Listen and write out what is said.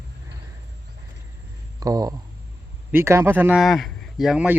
ก็ มีการพัฒนายังไม่